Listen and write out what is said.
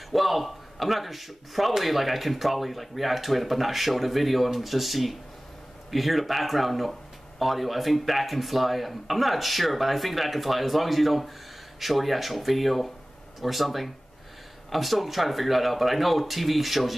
Well, I'm not gonna probably like I can probably like react to it, but not show the video and just see. You hear the background audio. I think that can fly. I'm not sure, but I think that can fly as long as you don't show the actual video or something. I'm still trying to figure that out, but I know TV shows.